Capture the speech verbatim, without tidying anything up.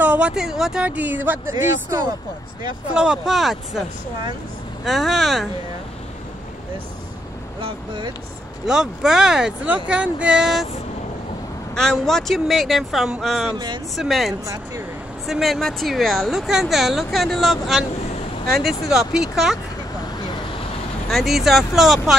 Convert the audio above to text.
So what is what are these? What these They are flower two? pots. They are flower, flower pots. Swans. Uh-huh. Yeah. This lovebirds. Love birds. Look Yeah. at this. And what you make them from? Um, Cement. Cement. Material. Cement material. Look at them. Look at the love and and this is a peacock. Peacock, yeah. And these are flower pots.